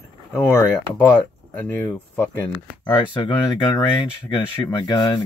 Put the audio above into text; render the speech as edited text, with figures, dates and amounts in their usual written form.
Don't worry, I bought a new fucking... Alright, so going to the gun range, I'm gonna shoot my gun.